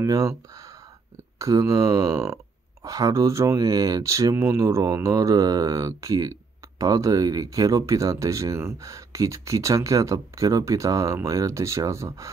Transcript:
그는 하루 종일 질문으로 너를 bother 괴롭히다 뜻인 귀찮게 하다, 괴롭히다 뭐 이런 뜻이라서.